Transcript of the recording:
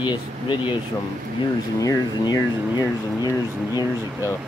Videos from years and years and years and years and years and years ago.